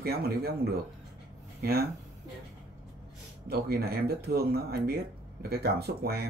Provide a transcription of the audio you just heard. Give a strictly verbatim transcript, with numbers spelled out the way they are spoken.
Kéo mà níu kéo không được nhá. Đôi khi là em rất thương nó, anh biết được cái cảm xúc của em.